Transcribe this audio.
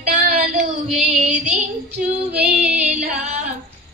వేధించు వేళ.